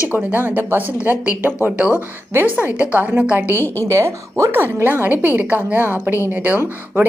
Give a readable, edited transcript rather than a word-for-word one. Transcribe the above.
கொண்டு தான் அந்த வசுந்தரா திட்டம் போட்டு விவசாயத்தை காரணம் காட்டி இந்த ஊர்க்காரங்களை அனுப்பி இருக்காங்க அப்படின்னதும்.